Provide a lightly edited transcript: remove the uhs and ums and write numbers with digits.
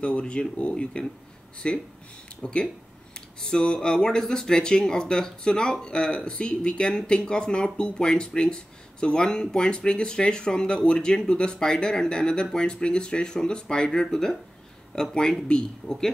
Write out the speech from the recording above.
The origin O, you can say. Okay, so what is the stretching of the, so now see, we can think of now 2 point springs. So one point spring is stretched from the origin to the spider, and the another point spring is stretched from the spider to the point B. Okay.